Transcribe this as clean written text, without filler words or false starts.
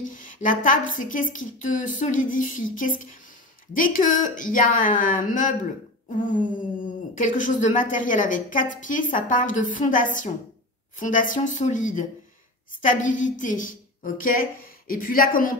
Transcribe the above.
La table, c'est qu'est-ce qui te solidifie. Dès qu'il y a un meuble ou quelque chose de matériel avec quatre pieds, ça parle de fondation. Fondation solide, stabilité, ok? Et puis là, comme on